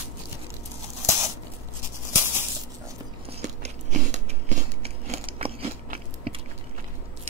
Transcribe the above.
(no speech)